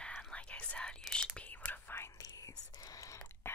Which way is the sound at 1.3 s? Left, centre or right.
Left.